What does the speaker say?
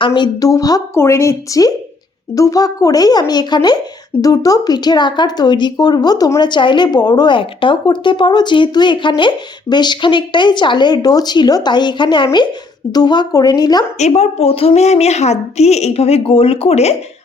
আমি দুভাগ করে নিচ্ছি। দুভাগ করেই আমি এখানে দুটো পিঠের আকার তৈরি করব। তোমরা চাইলে বড় একটাও করতে পারো, যেহেতু এখানে বেশ খানিকটাই চালের ডো ছিল তাই এখানে আমি দুভাগ করে নিলাম। এবার প্রথমে আমি হাত দিয়ে এইভাবে গোল করে